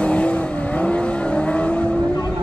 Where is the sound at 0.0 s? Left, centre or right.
Left.